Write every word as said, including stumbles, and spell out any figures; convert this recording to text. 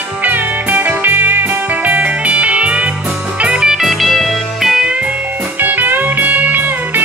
(no speech)